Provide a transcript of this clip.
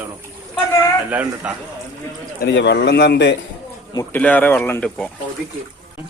എല്ലാവരും ഉണ്ട് കേട്ടാ. എനിക്ക് വെള്ളം എന്ന് പറഞ്ഞിട്ട് മുട്ടിലേറെ വെള്ളം ഉണ്ട് ഇപ്പോ.